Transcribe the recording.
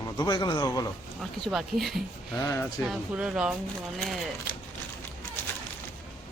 দেবো এখানে দেবো বলো। আর কিছু বাকি নেই। হ্যাঁ আছে। হ্যাঁ, পুরো রং মানে।